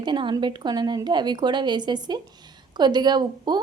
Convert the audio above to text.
నానబెట్టుకున్నానండి. అవి కూడా వేసేసి కొద్దిగా ఉప్పు.